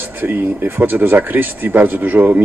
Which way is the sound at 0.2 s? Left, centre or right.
Right.